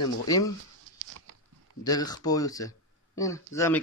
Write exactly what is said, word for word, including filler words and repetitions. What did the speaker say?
אתם רואים? דרך פה יוצא. הנה, זה המיקרופון.